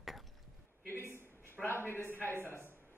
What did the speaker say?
Gewiss, Sprache des Kaisers.